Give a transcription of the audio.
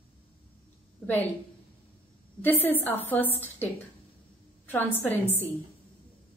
Well, this is our first tip, transparency.